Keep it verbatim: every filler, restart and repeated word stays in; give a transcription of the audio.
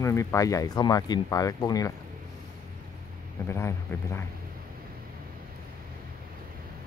มันมีปลาใหญ่เข้ามากินปลาเล็กพวกนี้แหละ เป็นไปได้นะเป็นไปได้